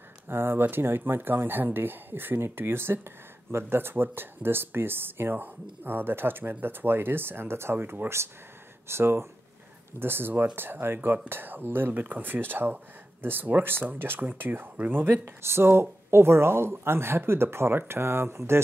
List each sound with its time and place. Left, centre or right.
0.3 s speech: right
15.0 s speech: right